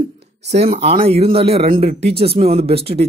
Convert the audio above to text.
Same. ஆனால் இருந்தாலும் ரெண்டு டீச்சர்ஸுமே வந்து பெஸ்ட் டீச்சர்.